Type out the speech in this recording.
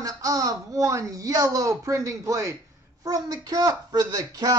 Of one yellow printing plate from the Cup for the